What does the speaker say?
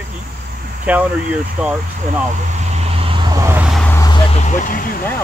Calendar year starts in August. Because what you do now.